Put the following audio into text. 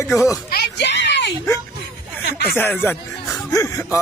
Go. LJ! Saan, saan?